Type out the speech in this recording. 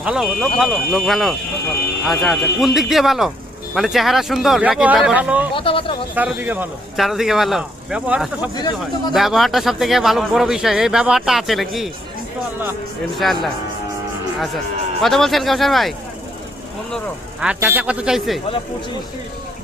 ভালো লোক, ভালো। লোক ভালো। আচ্ছা আচ্ছা, কোন দিক দিয়ে ভালো? মানে চেহারা সুন্দর নাকি ব্যবহার? ব্যবহারে ভালো, চারিদিকে ভালো। চারিদিকে ভালো। ব্যবহার তো সবকিছু হয়। ব্যবহারটা সব থেকে ভালো, বড় বিষয়। এই ব্যবহারটা আছে নাকি? ইনশাআল্লাহ। ইনশাআল্লাহ। আচ্ছা, কত বলছেন কাউসার ভাই? 15। আর চাচা কত চাইছে? বলে 25।